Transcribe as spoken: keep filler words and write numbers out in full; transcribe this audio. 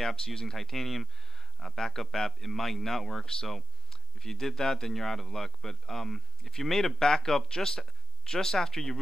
Apps using Titanium uh, backup app, it might not work. So if you did that, then you're out of luck. But um, if you made a backup just just after you